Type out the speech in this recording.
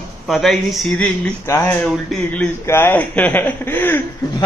पता ही नहीं सीधी इंग्लिश कहाँ है, उल्टी इंग्लिश कहाँ है।